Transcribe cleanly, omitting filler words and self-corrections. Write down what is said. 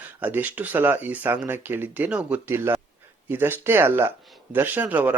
ಅದೆಷ್ಟು ಸಲ ಈ ಸಾಂಗ್ನ ಕೇಳಿದ್ದೇನೋ ಗೊತ್ತಿಲ್ಲ. ಇದಷ್ಟೇ ಅಲ್ಲ, ದರ್ಶನ್ ರವರ.